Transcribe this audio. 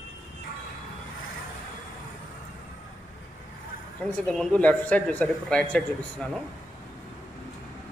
Friends, ఇంతకు ముందు left side చూసారు, ఇప్పుడు రైట్ సైడ్ చూపిస్తున్నాను.